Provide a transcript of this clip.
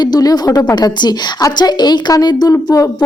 দুলের photo পাঠাচ্ছি। আচ্ছা, এই কানের দুল।